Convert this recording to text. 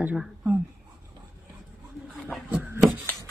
是吧？嗯。